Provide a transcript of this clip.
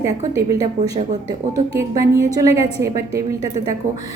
দেখো টেবিলটা পরিষ্কার করতে, ও তো কেক বানিয়ে চলে গেছে, এবার টেবিলটাতে দেখো।